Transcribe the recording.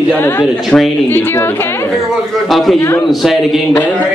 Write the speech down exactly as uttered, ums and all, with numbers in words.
Done a bit of training before Did you okay? he came here. Okay, you want to say it again, Glenn?